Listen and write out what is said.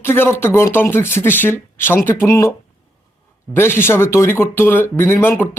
সত্যিকার অর্থে গণতান্ত্রিক, স্থিতিশীল, শান্তিপূর্ণ দেশ হিসাবে তৈরি করতে হলে, বিনির্মাণ করতে।